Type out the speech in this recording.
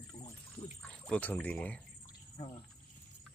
প্রথম দিনে। হ্যাঁ।